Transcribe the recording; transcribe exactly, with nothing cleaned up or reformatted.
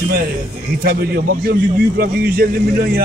Hitap ediyor. Bakıyorum bir büyük rakı yüz elli milyon ya.